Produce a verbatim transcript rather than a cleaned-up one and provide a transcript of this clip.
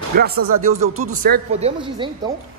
Graças a Deus deu tudo certo. Podemos dizer então